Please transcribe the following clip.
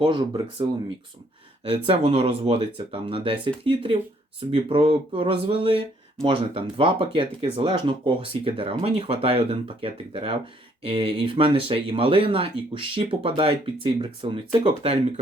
Брексилом міксом. Це воно розводиться там на 10 літрів, собі розвели, можна там два пакетики, залежно в кого скільки дерев. Мені хватає один пакетик дерев. І в мене ще і малина, і кущі попадають під цей брексил мікс. Це коктейль.